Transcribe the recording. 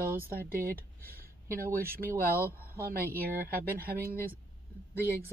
Those that did, you know, wish me well on my ear. I've been having the